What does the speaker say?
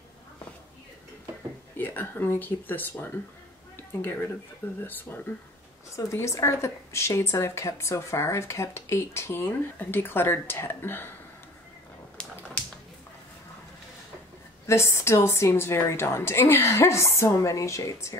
Yeah, I'm gonna keep this one and get rid of this one. So these are the shades that I've kept so far. I've kept 18 and decluttered 10. This still seems very daunting. There's so many shades here.